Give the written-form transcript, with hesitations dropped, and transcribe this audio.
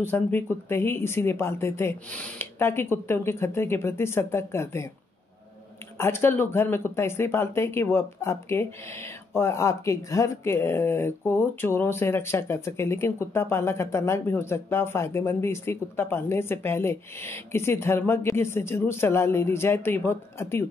संत भी कुत्ते ही इसीलिए पालते थे ताकि कुत्ते उनके खतरे के प्रति सतर्क कर दें। आजकल लोग घर में कुत्ता इसलिए पालते हैं कि वो आपके और आपके घर के को चोरों से रक्षा कर सके। लेकिन कुत्ता पालना खतरनाक भी हो सकता है और फ़ायदेमंद भी। इसलिए कुत्ता पालने से पहले किसी धर्मज्ञ से ज़रूर सलाह ले ली जाए तो ये बहुत अति।